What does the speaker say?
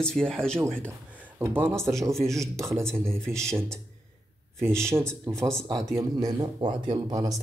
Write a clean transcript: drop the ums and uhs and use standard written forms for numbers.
فيها حاجة وحده، ال ballast رجعوا فيه جوج دخلات هنايا، فيه ال shunt، ال phase عاطيه من هنا وعاطيه ال ballast.